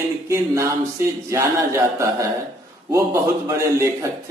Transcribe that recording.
के नाम से जाना जाता है। वो बहुत बड़े लेखक थे।